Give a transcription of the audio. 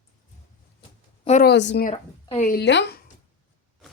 Розмір L.